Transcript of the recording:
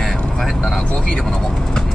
お腹減ったな。コーヒーでも飲もう。